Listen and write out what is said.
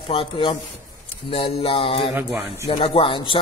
Proprio nella guancia.